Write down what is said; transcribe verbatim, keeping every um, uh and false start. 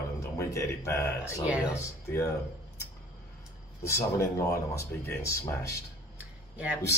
Island, and we get it bad. So Yeah. the, the, uh, the southern end of Ireland must be getting smashed. Yeah. We've